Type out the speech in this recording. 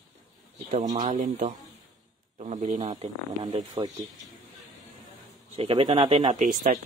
Ito, mamahalin to. Itong nabili natin, 140. So, ikabit na natin at i-start.